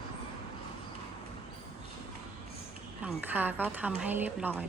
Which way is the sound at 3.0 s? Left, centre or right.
Centre.